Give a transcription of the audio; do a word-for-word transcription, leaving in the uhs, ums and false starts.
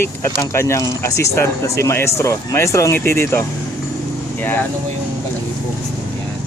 At ang kanyang assistant na si Maestro. Maestro, ang ngiti dito. Yan. Ano mo yung balahibo. Yan.